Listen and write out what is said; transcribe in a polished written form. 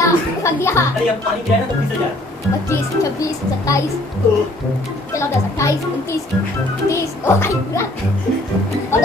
भाग दिया। अरे अब पानी गिरा है ना तो फिसल जा। 25 26 27, चलो 10 28 29 30। ओ भाई पूरा।